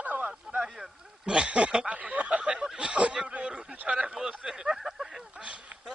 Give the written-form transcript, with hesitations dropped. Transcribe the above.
করুণ স্বরে বলছে।